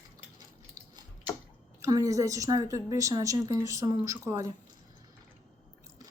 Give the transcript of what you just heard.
А мені здається, що навіть тут більше начинки, ніж в самому шоколаді.